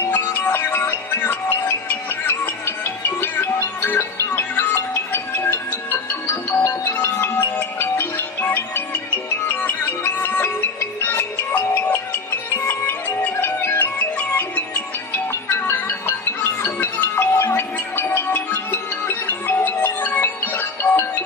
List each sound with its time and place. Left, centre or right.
0.1 s music: left
3.8 s music: left